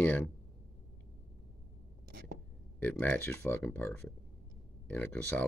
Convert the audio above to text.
It matches fucking perfect in a consolidated.